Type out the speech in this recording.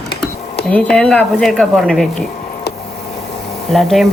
இனி தேங்காய் பூ சேர்க்க போகிறேன் வைக்கி எல்லாத்தையும்.